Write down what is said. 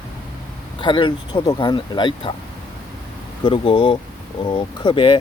칼을 소독한 라이터, 그리고 컵에.